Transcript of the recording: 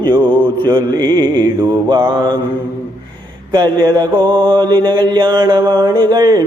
ചൊല്ലിടുവാൻ. കല്യത കോലിന കല്യാണവാണികൾ.